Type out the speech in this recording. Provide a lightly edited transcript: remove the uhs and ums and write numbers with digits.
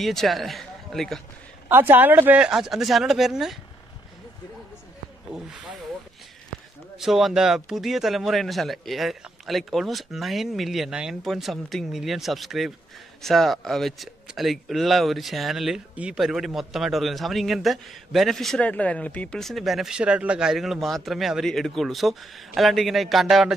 Like ആ ചാനലുടെ പേര്, அந்த ചാനലുടെ പേരെന്നെ? സോ அந்த പുതിയ തലമുറ എന്ന channel like almost 9 million, 9 point something million subscribe വെച്ച് ലൈക്ക് ഉള്ള ഒരു ചാനൽ ഈ പരിപാടി മൊത്തമായിട്ട് ഓർഗനൈസ്. അവൻ ഇങ്ങനത്തെ ബെനഫിഷ്യൽ ആയിട്ടുള്ള കാര്യങ്ങൾ, പീപ്പിൾസിന് ബെനഫിഷ്യൽ ആയിട്ടുള്ള കാര്യങ്ങൾ മാത്രമേ അവർ എടുക്കുകയുള്ളൂ. സോ അല്ലാണ്ട് ഇങ്ങനെ കണ്ട കണ്ട.